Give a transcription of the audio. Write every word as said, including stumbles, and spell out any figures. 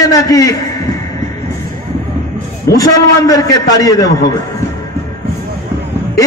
নাকি মুসলমানদেরকে তাড়িয়ে দেওয়া হবে।